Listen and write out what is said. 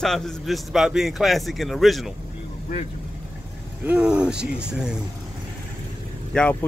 Sometimes it's just about being classic and original. Being original. Ooh, jeez. Y'all put.